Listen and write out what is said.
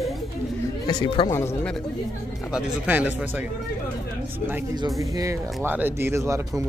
I see Pro Models in a minute. I thought these were Pandas for a second. Some Nikes over here. A lot of Adidas, a lot of Pumas.